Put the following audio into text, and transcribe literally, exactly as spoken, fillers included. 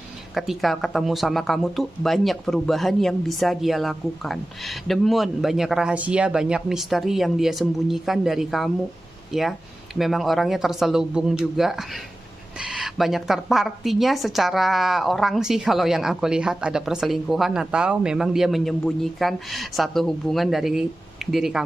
Ketika ketemu sama kamu tuh banyak perubahan yang bisa dia lakukan. The Moon, banyak rahasia, banyak misteri yang dia sembunyikan dari kamu, ya. Memang orangnya terselubung juga. Banyak third party-nya secara orang sih kalau yang aku lihat, ada perselingkuhan atau memang dia menyembunyikan satu hubungan dari diri kamu.